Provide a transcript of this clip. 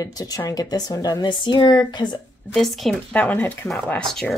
To try and get this one done this year, because that one had come out last year.